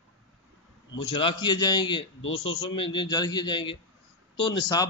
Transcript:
मुजरा किए जाएंगे, 200 में जारी किए जाएंगे। तो निसाब।